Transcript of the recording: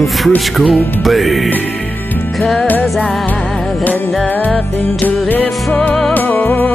Frisco Bay. 'Cause I've had nothing to live for.